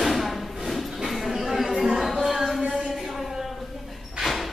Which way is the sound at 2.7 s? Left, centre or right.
Centre.